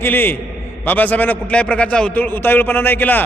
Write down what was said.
केली. बाबासाहेबांना कुठल्याही प्रकारचा उतावीळपणा नाही केला.